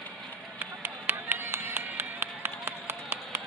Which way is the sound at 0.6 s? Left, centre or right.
Right.